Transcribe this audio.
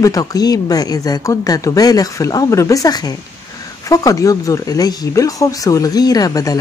بتقييم ما إذا كنت تبالغ في الأمر بسخاء، فقد ينظر إليه بالخبث والغيرة بدلا.